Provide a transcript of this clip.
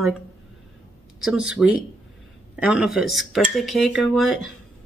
Like some sweet. I don't know if it's birthday cake or what.